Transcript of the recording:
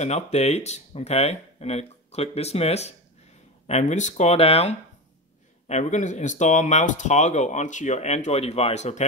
And update, okay, and then click dismiss. And we're gonna scroll down and we're gonna install Mousetoggle onto your Android device, okay?